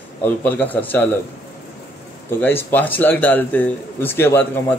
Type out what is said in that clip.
और ऊपर का खर्चा अलग। तो गाइस 5 लाख डालते, उसके बाद कमाते।